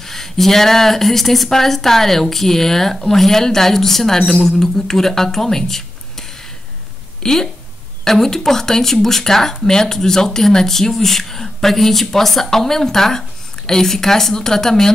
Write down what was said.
Gera resistência parasitária, o que é uma realidade do cenário da movimenticultura atualmente. E é muito importante buscar métodos alternativos para que a gente possa aumentar a eficácia do tratamento.